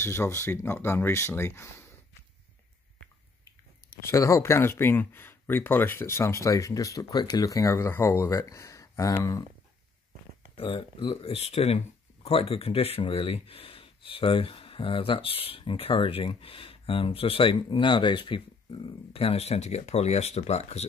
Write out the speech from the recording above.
This is obviously not done recently. So the whole piano's been repolished at some stage, and just quickly looking over the whole of it, it's still in quite good condition really, so that's encouraging. So say nowadays pianos tend to get polyester black because